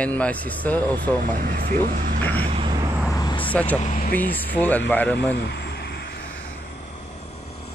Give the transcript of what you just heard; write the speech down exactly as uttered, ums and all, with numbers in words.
And my sister, also my nephew. Such a peaceful environment.